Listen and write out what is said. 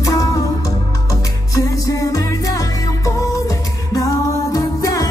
진심을 다해 나와.